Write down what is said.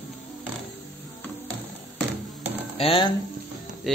And